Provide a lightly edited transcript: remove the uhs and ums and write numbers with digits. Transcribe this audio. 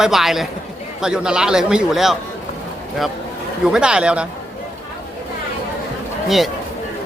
Bye bye เลย さよならเลยไม่อยู่แล้ว นะครับ อยู่ไม่ได้แล้วนะ นี่